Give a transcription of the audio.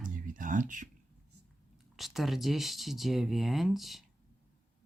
Nie widać. 49.